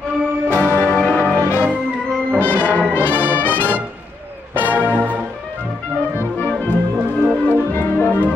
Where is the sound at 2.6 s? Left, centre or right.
Left.